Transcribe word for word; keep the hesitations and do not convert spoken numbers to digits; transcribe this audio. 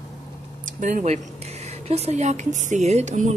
But anyway, just so y'all can see it, I'm gonna